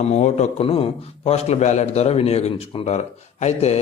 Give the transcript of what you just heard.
Vote హక్కును postal ballot ద్వారా వినియోగించుకుంటారు. అయితే.